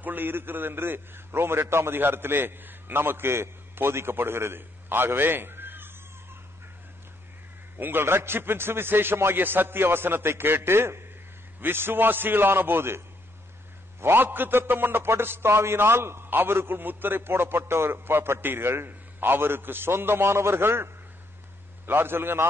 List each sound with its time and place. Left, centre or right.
0.0 s a man's voice: right
7.7 s a man's voice: right
14.0 s a man's voice: right